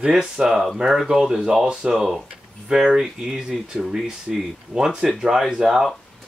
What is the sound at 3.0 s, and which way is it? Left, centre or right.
Speech, centre.